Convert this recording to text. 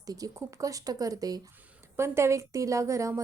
की खूप कष्ट करते, पण त्या व्यक्तीला घरामध्ये.